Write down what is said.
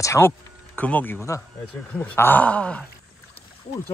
장어 금어기구나. 네, 지금 금어기. 아.